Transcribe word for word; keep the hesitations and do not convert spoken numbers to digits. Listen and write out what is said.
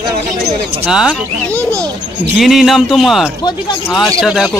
হ্যাঁ, গিনি নাম তোমার? আচ্ছা দেখো।